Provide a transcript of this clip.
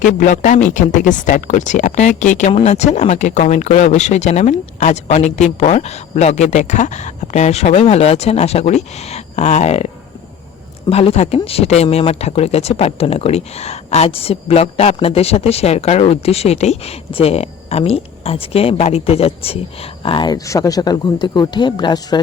ব্লগটা আমি এখান থেকে স্টার্ট করছি। আপনারা কে কেমন আছেন আমাকে কমেন্ট করে অবশ্যই জানাবেন। আজ অনেক দিন পর ব্লগে দেখা, আপনারা সবাই ভালো আছেন আশা করি, আর ভালো থাকেন সেটাই আমি আমার ঠাকুরের কাছে প্রার্থনা করি। আজ ব্লগটা আপনাদের সাথে শেয়ার করার উদ্দেশ্য এটাই যে আমি আজকে বাড়িতে যাচ্ছি, আর সকাল সকাল ঘুম থেকে উঠে ব্রাশ।